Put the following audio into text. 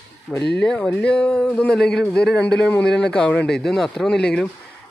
വലിയ വലിയ ഇതൊന്നും ഇല്ലെങ്കിലും ഇതൊരു 2 കിലോ 3 കിലോനൊക്കെ ആവണുണ്ട്. ഇതൊന്നും അത്ര ഒന്നും ഇല്ലെങ്കിലും.